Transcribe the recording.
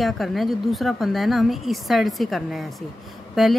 क्या करना है, जो दूसरा फंदा है ना हमें इस साइड से करना है ऐसे। पहले।